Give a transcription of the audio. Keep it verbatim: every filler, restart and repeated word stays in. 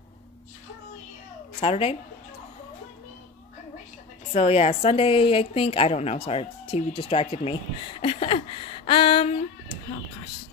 Saturday? So yeah, Sunday, I think. I don't know. Sorry, T V distracted me. um, oh gosh.